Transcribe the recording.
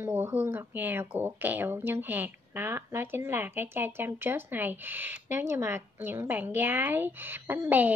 Mùa hương ngọt ngào của kẹo nhân hạt. Đó, đó chính là cái chai Charmtress này. Nếu như mà những bạn gái bánh bèo.